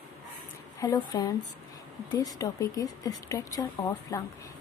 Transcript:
Hello friends, this topic is structure of lung.